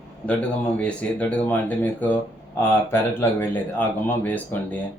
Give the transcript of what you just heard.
దొడ్డు గుమ్మం వేసి, దొడ్డు గుమ్మం అంటే మీకు పెరట్లోకి వెళ్ళేది, ఆ గుమ్మం వేసుకోండి.